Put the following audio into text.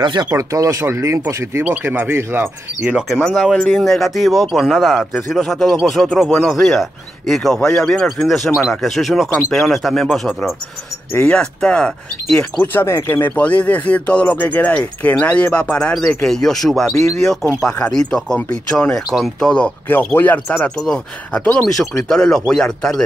Gracias por todos esos links positivos que me habéis dado. Y los que me han dado el link negativo, pues nada, deciros a todos vosotros buenos días. Y que os vaya bien el fin de semana, que sois unos campeones también vosotros. Y ya está. Y escúchame, que me podéis decir todo lo que queráis, que nadie va a parar de que yo suba vídeos con pajaritos, con pichones, con todo. Que os voy a hartar a todos mis suscriptores los voy a hartar de